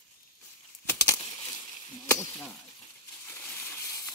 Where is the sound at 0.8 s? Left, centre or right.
Left.